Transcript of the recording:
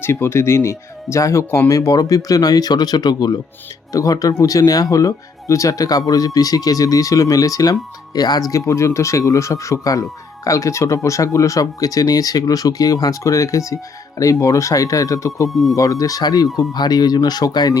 প্রতিদিনই। যাই হোক, কমে বড় পিঁপড়ে নয়, ওই ছোটো ছোটোগুলো। তো ঘরটার পুঁছে নেওয়া হলো। দু চারটে কাপড় যে পিসি কেচে দিয়েছিল মেলেছিলাম, এই আজকে পর্যন্ত সেগুলো সব শুকালো। কালকে ছোটো পোশাকগুলো সব কেচে নিয়ে সেগুলো শুকিয়ে ভাঁজ করে রেখেছি। আর এই বড় শাড়িটা, এটা তো খুব গরদের শাড়ি, খুব ভারী, ওই জন্য শোকায়নি।